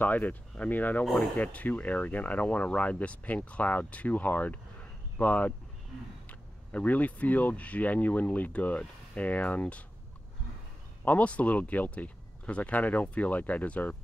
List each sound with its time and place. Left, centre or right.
0.0 s speech: left
11.1 s speech: left